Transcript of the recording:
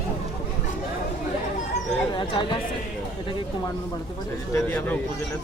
চাইলে আছে এটাকে কমানো বাড়াতে পারি। এটা দিয়ে আমরা উপজেলা।